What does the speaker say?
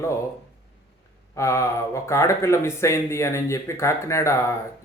ఒక ఆడపిల్ల మిస్ అయింది అని చెప్పి కాకినాడ.